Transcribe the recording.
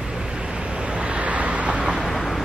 (no speech)